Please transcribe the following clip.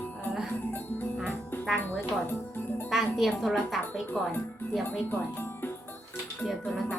อ่ะตั้งไว้ก่อน ตั้งเตรียมโทรศัพท์ไว้ก่อน เตรียมไว้ก่อน เตรียมโทรศัพท์